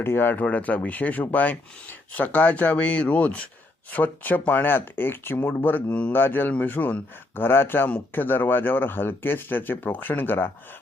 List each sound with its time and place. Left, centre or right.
0.0 s speech: left
0.4 s speech: left
5.6 s speech: left